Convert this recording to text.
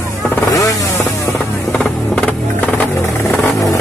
(no speech)